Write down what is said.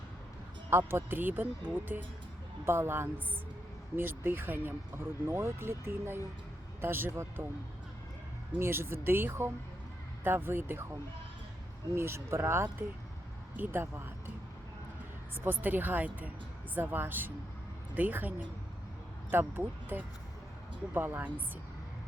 А потрібен бути баланс між диханням грудною клітиною та животом, між вдихом та видихом, між брати і давати. Спостерігайте за вашим диханням та будьте у балансі.